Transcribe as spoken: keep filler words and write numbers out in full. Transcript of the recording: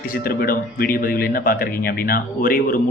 சித்திரபீடம் video பதிவில் என்ன பார்க்குறீங்க அப்படின்னா, ஒரே ஒரு.